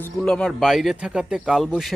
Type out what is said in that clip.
গুলো আমার বাইরে থাকাতে কালবৈশাখী।